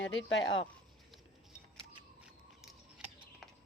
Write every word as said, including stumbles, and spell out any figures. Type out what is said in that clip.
ริดใบออก